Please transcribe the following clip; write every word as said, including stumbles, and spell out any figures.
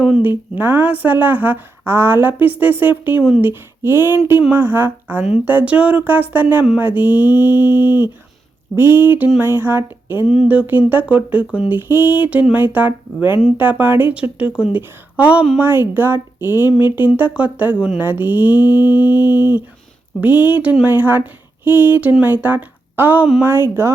ఉంది. నా సలహా ఆలపిస్తే సేఫ్టీ ఉంది. ఏంటి మహా అంత జోరు, కాస్త నెమ్మది. Beat in my heart ఎందుకింత కొట్టుకుంది? Heat in my thought వెంటపడి చుట్టుకుంది. ఓ my God, ఏమిటింత కొత్తగున్నది? Beat in my heart, heat in my thought, oh my God.